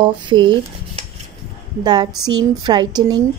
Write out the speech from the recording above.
Of faith that seem frightening.